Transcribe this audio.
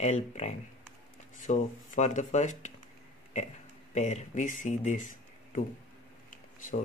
L prime. So for the first pair we see this 2. So